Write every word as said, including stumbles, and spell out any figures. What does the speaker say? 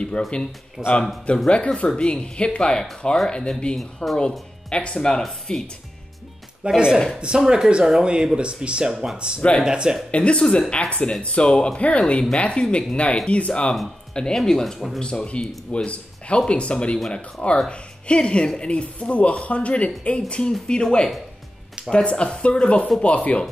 Broken. Um, the record for being hit by a car and then being hurled X amount of feet. Okay. Like I said, some records are only able to be set once. Right. And that's it. And this was an accident. So apparently Matthew McKnight, he's um, an ambulance worker. Mm-hmm. So he was helping somebody when a car hit him and he flew a hundred eighteen feet away. Wow. That's a third of a football field.